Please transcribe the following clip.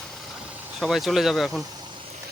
সবাই চলে যাবে এখন।